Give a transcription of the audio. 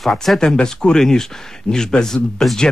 Facetem bez kury niż bez.